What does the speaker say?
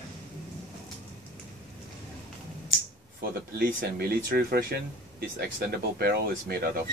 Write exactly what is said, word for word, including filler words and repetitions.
For the police and military version, this extendable barrel is made out of